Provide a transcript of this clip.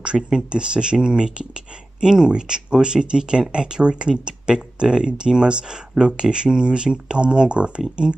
Treatment decision making, in which OCT can accurately depict the edema's location using tomography in